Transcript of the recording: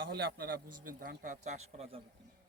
তাহলে আপনারা বুঝবেন ধানটা চাষ করা যাবে কিনা।